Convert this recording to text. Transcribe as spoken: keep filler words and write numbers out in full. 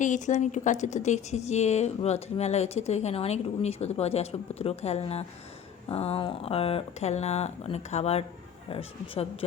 গেছিলাম একটু কাছে, তো দেখছি যে রথের মেলা হচ্ছে। তো এখানে অনেক রকম জিনিসপত্র পাওয়া যায়, আসবাবপত্র, খেলনা, আর খেলনা, অনেক খাবার, আর সব।